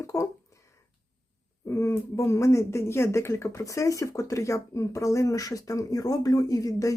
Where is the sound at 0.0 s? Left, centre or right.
Left.